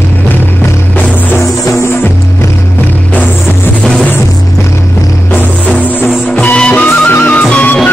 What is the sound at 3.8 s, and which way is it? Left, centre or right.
Music, centre.